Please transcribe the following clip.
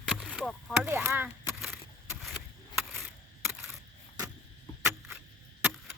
Tsis pom qhov li a.